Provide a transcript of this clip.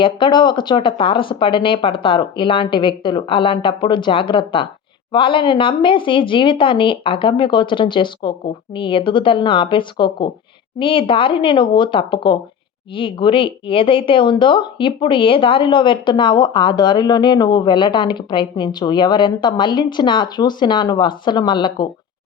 ఎక్కడో ఒక చోట తారసపడనే పడతారు ఇలాంటి వ్యక్తులు. అలాంటప్పుడు జాగ్రత్త. వాళ్ళని నమ్మేసి జీవితాన్ని అగమ్యగోచరం చేసుకోకు. నీ ఎదుగుదలను ఆపేసుకోకు. నీ దారిని నువ్వు తప్పుకో. ఈ గురి ఏదైతే ఉందో, ఇప్పుడు ఏ దారిలో వెళ్తున్నావో ఆ దారిలోనే నువ్వు వెళ్ళటానికి ప్రయత్నించు. ఎవరెంత మళ్ళించినా చూసినా నువ్వు అస్సలు మళ్ళకు.